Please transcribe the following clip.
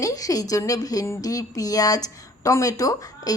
সেই জন্যে ভেন্ডি, পেঁয়াজ, টমেটো।